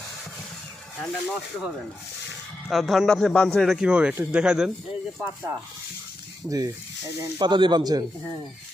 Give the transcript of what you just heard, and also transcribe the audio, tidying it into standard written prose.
ধানটা নষ্ট হবে না। আর ধানটা আপনি বাঁধছেন এটা কিভাবে একটু দেখাই দেন। এই যে পাতা। জি। এই দেখেন। পাতা দিয়ে বাঁধছেন। হ্যাঁ।